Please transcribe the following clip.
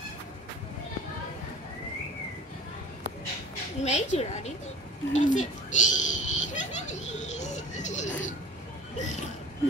मैं ही चिढ़ा रही थी ऐसे।